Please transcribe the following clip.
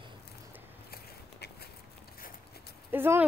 There's only